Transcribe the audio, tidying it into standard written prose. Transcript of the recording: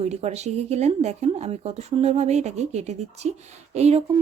তৈরি করা শিখে গেলেন। দেখেন আমি কত সুন্দরভাবে এটাকে কেটে দিচ্ছি। এই রকম।